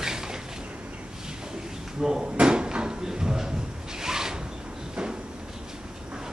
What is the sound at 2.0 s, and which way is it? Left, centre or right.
Drawer open or close, centre.